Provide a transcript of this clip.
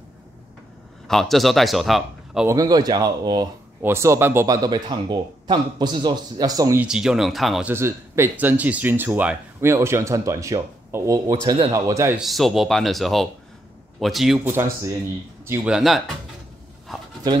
好，这时候戴手套。我跟各位讲哈，我硕班博班都被烫过，烫不是说要送医急救那种烫哦，就是被蒸汽熏出来。因为我喜欢穿短袖，我承认哈，我在硕博班的时候，我几乎不穿实验衣，几乎不穿。那好，这边。